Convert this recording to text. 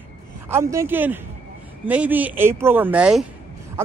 I'm thinking maybe April or May. I'm